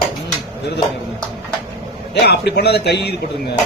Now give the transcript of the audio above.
எடுத்துருங்க. ஏன் அப்படி பண்ணாத, கை இது போட்டுருங்க.